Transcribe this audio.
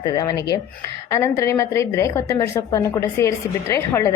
ಅವನಿಗೆ. ಆನಂತರ ನಿಮ್ಮ ಹತ್ರ ಇದ್ದರೆ ಕೊತ್ತಂಬರಿ ಸೊಪ್ಪನ್ನು ಕೂಡ ಸೇರಿಸಿ ಬಿಟ್ಟರೆ ಒಳ್ಳೆಯದಾಗ್ತದೆ.